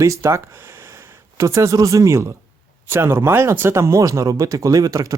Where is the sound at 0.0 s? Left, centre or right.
Right.